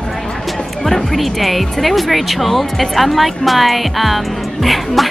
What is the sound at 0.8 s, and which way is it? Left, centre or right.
Speech, centre.